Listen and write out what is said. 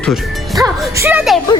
Otur. Tamam, şura değil.